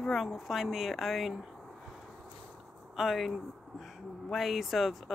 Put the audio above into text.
Everyone will find their own ways of